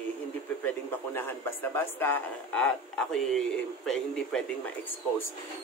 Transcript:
Hindi pwedeng bakunahan basta-basta at ako hindi pwedeng ma-expose.